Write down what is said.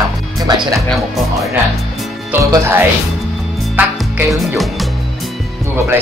Các bạn sẽ đặt ra một câu hỏi rằng tôi có thể tắt cái ứng dụng Google Play.